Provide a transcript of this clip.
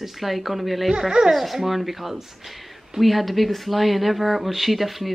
It's like going to be a late breakfast this morning because we had the biggest lion ever. Well, she definitely